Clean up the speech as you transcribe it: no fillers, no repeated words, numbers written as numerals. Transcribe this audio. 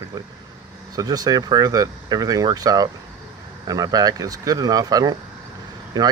So just say a prayer that everything works out and my back is good enough. I don't, you know, I